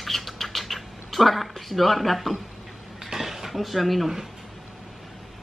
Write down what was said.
Suara si dolar datang. Kamu sudah minum.